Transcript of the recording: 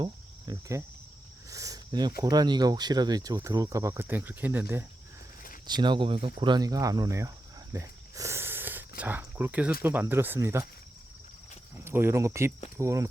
이렇게. 왜냐면 고라니가 혹시라도 이쪽 들어올까봐 그땐 그렇게 했는데 지나고 보니까 고라니가 안 오네요. 네. 자, 그렇게 해서 또 만들었습니다. 뭐 이런 거 그거는.